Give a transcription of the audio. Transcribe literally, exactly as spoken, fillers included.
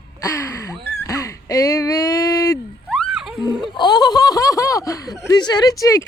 Evet. Oho, dışarı çık.